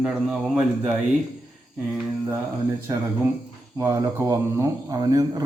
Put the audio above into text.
നടന്ന് അവൻ വലുതായി. എന്താ അവന് ചിറകും വാലൊക്കെ വന്നു. അവന്.